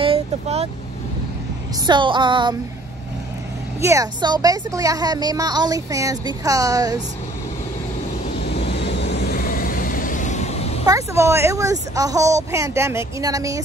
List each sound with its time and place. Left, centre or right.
0.0 s vehicle: right
1.9 s a woman's voice: centre
3.8 s a woman's voice: centre
9.0 s vehicle: left
10.9 s a woman's voice: centre